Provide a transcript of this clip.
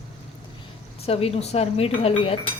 चवीनुसार मीठ घालूयात.